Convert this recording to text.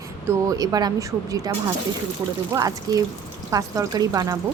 তো এবার আমি সবজিটা ভাজতে শুরু করে দেবো। আজকে পাঁচ তরকারি বানাবো।